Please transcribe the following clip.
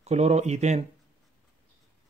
Chloroethane.